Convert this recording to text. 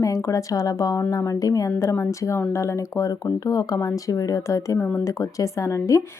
మేము కూడా చాలా బాగున్నామండి. మీ అందరూ మంచిగా ఉండాలని కోరుకుంటూ ఒక మంచి వీడియోతో అయితే మేము ముందుకు వచ్చేసానండి.